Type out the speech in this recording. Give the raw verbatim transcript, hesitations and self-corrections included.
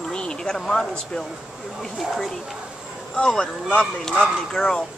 Lean. You got a model's build. You're really pretty. Oh, what a lovely, lovely girl.